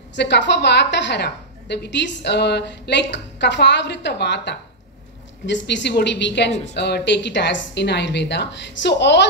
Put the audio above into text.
So Kapha Vata Hara. It is like Kaphavrita Vata. This PCOD we can take it as in Ayurveda. So all